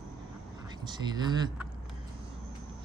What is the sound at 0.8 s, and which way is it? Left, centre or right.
Speech, centre.